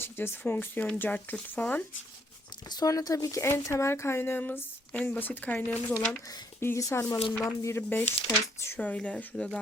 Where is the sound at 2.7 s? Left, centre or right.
Left.